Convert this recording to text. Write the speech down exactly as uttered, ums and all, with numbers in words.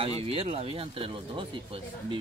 A vivir la vida entre los dos y pues vivir.